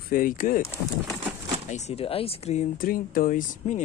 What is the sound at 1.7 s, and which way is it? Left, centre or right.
Speech, left.